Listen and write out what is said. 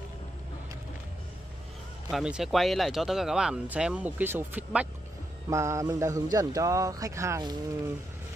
Và mình sẽ quay lại cho tất cả các bạn xem một cái số feedback mà mình đã hướng dẫn cho khách hàng.